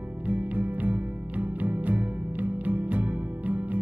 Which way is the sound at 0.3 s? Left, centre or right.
Right.